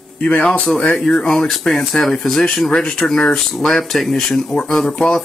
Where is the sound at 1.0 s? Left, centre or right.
Centre.